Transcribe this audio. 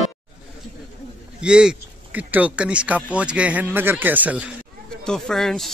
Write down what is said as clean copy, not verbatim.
ये किट्टो कनिष्का पहुंच गए हैं नगर कैसल। तो फ्रेंड्स।